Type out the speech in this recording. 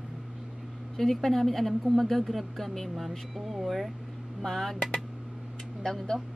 So, hindi pa namin alam kung magagrab kami, ma'am, or mag, tawag nito?